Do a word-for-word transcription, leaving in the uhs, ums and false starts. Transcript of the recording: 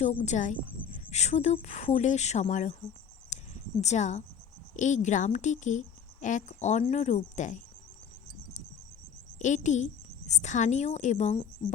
চোখ যায় শুধু ফুলের সমারোহ, যা এই গ্রামটিকে এক অন্য রূপ দেয়। এটি স্থানীয় এবং।